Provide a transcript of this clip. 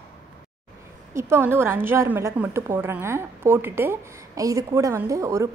இப்போ வந்து ஒரு 5-6 மிளகு மட்டும் போடுறேங்க. போட்டுட்டு இது கூட வந்து ஒரு